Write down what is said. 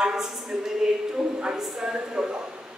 Disease വരുന്നതിന്റെ ഏറ്റവും അടിസ്ഥാനത്തിലുള്ള.